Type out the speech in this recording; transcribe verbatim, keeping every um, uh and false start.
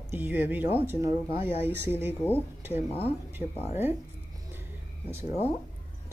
ရည်ရွယ်ပြီးတော့ကျွန်တော်တို့ကယာယီဆေးလေးကိုထည့်မှာဖြစ်ပါတယ်။အဲဆိုတော့။